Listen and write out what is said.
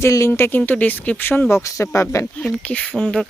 যে লিঙ্কটা কিন্তু ডিসক্রিপশন বক্সে পাবেন। কি সুন্দর।